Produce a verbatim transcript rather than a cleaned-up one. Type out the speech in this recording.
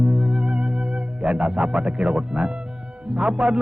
ஏன்டா சாப்பாட்டை கீழே கொட்டின? சாப்பாட்டுல.